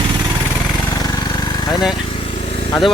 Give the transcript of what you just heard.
അത്.